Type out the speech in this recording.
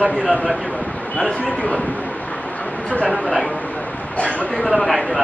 अथवा के भयो, उहाँले सिधै त्यो भन्नु पुग्छ जानको लागि। म त्यही बेलामा घाइते।